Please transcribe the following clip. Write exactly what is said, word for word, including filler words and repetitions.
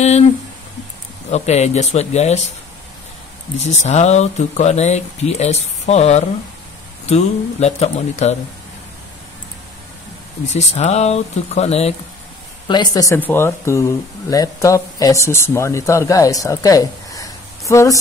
Okay, just wait guys. This is how to connect P S four to laptop monitor. This is how to connect PlayStation four to laptop ASUS monitor guys. Okay, first.